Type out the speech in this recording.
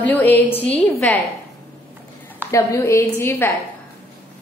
WAG wag, WAG wag.